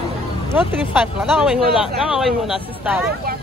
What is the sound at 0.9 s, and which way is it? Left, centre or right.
Speech, centre.